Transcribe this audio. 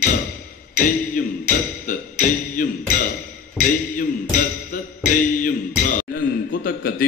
த தெய்யும் தத்த தெய்யும் த தெய்யும் தத்த தெய்யும் த குதக்க.